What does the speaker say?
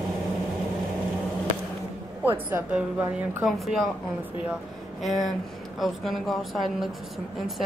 What's up, everybody? I'm coming for y'all, only for y'all. And I was gonna go outside and look for some insects.